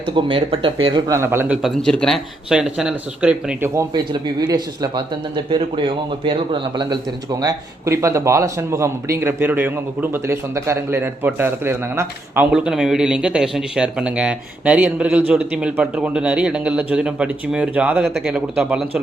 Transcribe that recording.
மேற்பட்ட பேர்களுக்கு நான் பலங்கள் பதிஞ்சிருக்கிறேன். ஸோ என் சேனலை சப்ஸ்கிரைப் பண்ணிவிட்டு ஹோம் பேஜில் போய் வீடியோஸில் பார்த்து அந்தந்த பேருக்குடையவங்க உங்கள் பேர்களுக்குள்ள பலங்கள் தெரிஞ்சுக்கோங்க. குறிப்பாக அந்த பாலசண்முகம் அப்படிங்கிற பேருடையவங்க உங்கள் குடும்பத்திலே சொந்தக்காரங்களே நட்பட்டாரத்தில் இருந்தாங்கன்னா அவங்களுக்கு நம்ம வீடியோ லிங்கை தயவு செஞ்சு ஷேர் பண்ணுங்கள். நிறைய நண்பர்கள் ஜோதிடத்து மேல் பற்று கொண்டு நிறைய இடங்களில் ஜோதிடம் படிச்சுமே ஒரு ஜாதகத்தை கையில் கொடுத்தா பலன்.